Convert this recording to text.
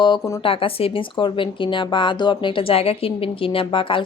কোনো টাকা সেভিংস করবেন কিনা, বা আদৌ আপনি একটা জায়গা কিনবেন কিনা, বা কাল।